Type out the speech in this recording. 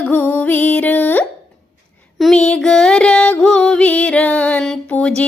रघुवीर, मी ग रघुवीरन पूजी.